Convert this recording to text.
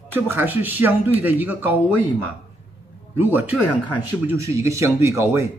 这不还是相对的一个高位吗？如果这样看，是不是就是一个相对高位？